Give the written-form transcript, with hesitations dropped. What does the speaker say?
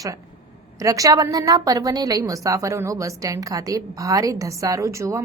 છે. રક્ષાબંધનના પર્વને લઈ મુસાફરોનો બસ સ્ટેન્ડ ખાતે ભારે ધસારો જોવા.